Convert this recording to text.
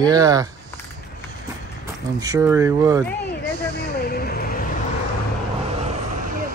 Yeah, I'm sure he would. Hey, there's our mail lady.